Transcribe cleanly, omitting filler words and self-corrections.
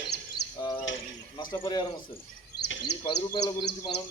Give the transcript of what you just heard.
నష్టపరిహారం వస్తుంది. ఈ 10 రూపాయల గురించి మనం.